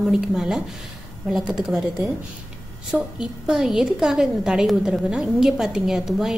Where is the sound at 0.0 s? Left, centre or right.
Centre.